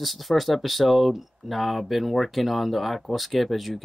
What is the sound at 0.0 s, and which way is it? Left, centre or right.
Speech, centre.